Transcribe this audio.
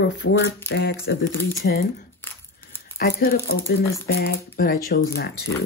There were 4 bags of the 310. I could have opened this bag, but I chose not to.